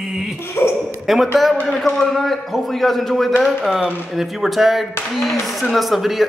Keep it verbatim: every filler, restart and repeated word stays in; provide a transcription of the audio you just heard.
And with that, we're gonna call it a night. Hopefully you guys enjoyed that. Um, and if you were tagged, please send us a video.